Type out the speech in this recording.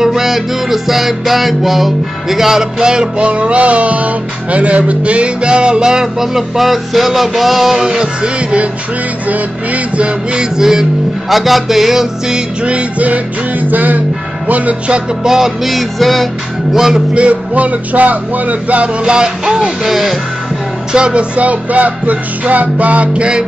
Red do the same thing, whoa. You gotta play it up on the road. And everything that I learned from the first syllable, and I see the trees and peas and weeds and I got the MC Drees and Drees and one to truck a ball leaves and one to flip, one to trot, one to double like, oh man. Trouble so bad for trap, I can't.